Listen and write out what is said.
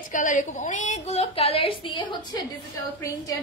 Colour, এরকম অনেকগুলো colours দিয়ে হচ্ছে ডিজিটাল প্রিন্টেড।